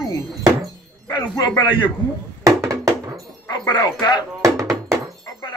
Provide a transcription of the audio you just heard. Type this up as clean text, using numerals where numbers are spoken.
Bẹ́ẹ̀ni kú ọgbàrá yẹ̀kú ọgbàrá ọ̀ká. Ọgbàrá.